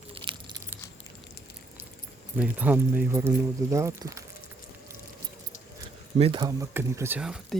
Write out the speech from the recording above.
मेधां मे वरुणो ददातु। मेधामग्नि प्रजापति।